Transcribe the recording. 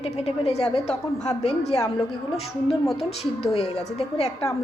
ফেটে ফেটে যাবে, তখন ভাববেন যে আমলকিগুলো সুন্দর মতন সিদ্ধ হয়ে গেছে। দেখুন একটা।